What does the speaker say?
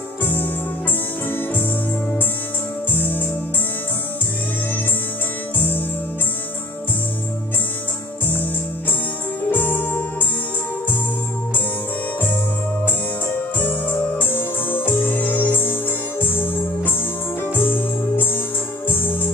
(no speech)